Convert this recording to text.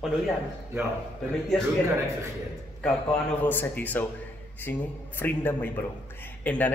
Onthou jy? Ja. By my eerste Hoe kan ek vergeet? Carnival City, so sien jy, vriende, my bro. En dan.